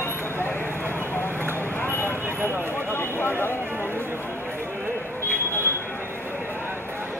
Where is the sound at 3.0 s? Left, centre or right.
Left.